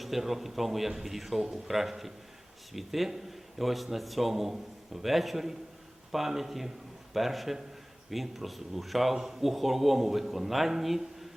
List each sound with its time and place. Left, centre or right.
0.0 s a man's voice: centre